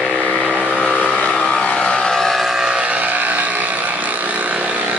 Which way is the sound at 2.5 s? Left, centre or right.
Centre.